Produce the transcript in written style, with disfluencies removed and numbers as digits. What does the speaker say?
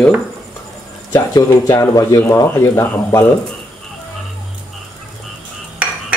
យើងចាក់ចូលក្នុងចានរបស់យើងមកហើយយើងដាក់អំបិល។